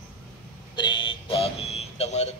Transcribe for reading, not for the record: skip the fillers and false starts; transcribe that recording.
Shri Swami Samarth.